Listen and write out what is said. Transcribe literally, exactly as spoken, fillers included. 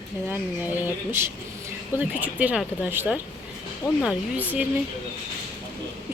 Neler neler yaratmış. Bu da küçükleri arkadaşlar. Onlar yüz yirmi.